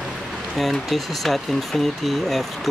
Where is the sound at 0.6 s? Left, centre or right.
Centre.